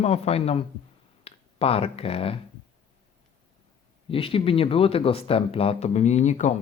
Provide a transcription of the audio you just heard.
Mam fajną parkę. Jeśli by nie było tego stempla, to bym jej nie